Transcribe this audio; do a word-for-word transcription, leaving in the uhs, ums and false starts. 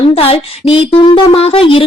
வந்தால் நீ துன்பமாக.